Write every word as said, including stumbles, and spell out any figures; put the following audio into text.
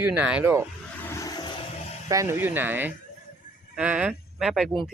อยู่ไหนลูก แฟนหนูอยู่ไหน ฮะแม่ไปกรุงเทพ